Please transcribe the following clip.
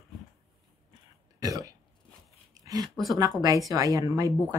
Busog na ako, guys. So, ayan, may bukas.